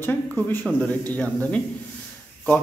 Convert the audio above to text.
খুবই সুন্দর একটি জামদানি।